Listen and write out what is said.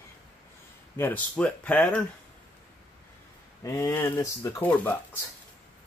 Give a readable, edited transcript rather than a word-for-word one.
Got a split pattern, and this is the core box.